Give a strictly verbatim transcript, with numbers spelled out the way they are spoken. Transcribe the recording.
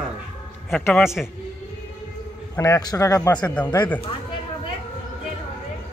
একটা বাঁশে মানে একশো টাকা বাঁশের দাম, তাই তো?